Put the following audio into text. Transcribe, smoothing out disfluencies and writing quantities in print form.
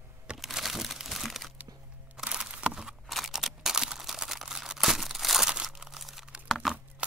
(no speech)